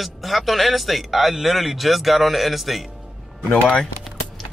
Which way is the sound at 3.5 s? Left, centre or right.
Left.